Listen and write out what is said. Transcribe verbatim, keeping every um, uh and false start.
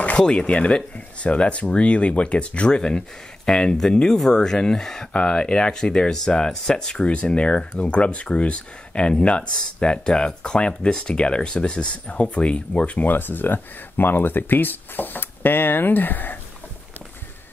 Pulley at the end of it. So that's really what gets driven. And the new version, uh, it actually, there's uh, set screws in there, little grub screws and nuts that uh, clamp this together. So this is hopefully works more or less as a monolithic piece. And